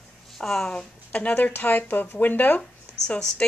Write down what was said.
Another type of window. So stay.